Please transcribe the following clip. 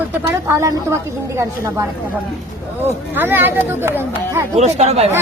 বলতে পারো তাহলে আমি তোমাকে হিন্দি গান শোনাবো আরেকটা, বলো। আমি একটা দুঃখের গান। হ্যাঁ, পুরস্কার পাইবো।